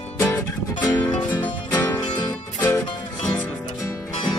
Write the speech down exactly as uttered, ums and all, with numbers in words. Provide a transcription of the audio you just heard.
Son sözler.